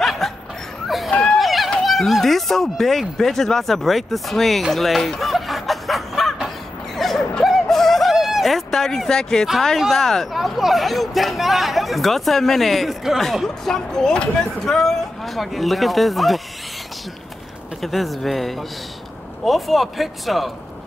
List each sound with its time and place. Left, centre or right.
0.0 s a sound: centre
1.1 s chatter: left
1.4 s run: centre
1.8 s speech: centre
7.0 s a sound: centre
9.8 s speech: centre
10.3 s speech: centre
13.7 s speech: centre
17.8 s speech: centre